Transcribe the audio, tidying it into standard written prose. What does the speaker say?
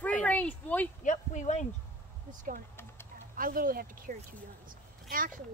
Free range, boy. Yep, free range. This is going. I literally have to carry two guns. Actually.